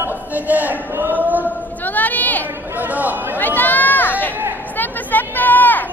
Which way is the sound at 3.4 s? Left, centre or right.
Left.